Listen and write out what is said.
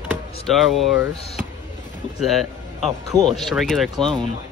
Star Wars. What's that? Oh, cool. Just a regular clone.